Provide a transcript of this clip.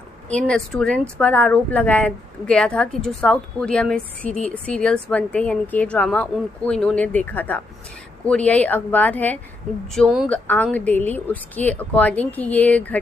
इन students पर आरोप लगाया गया था कि जो साउथ कोरिया में सीरियल्स बनते हैं यानी कि ड्रामा, उनको इन्होंने देखा था। कोरियाई अखबार है जोंग आंग डेली, उसके अकॉर्डिंग कि ये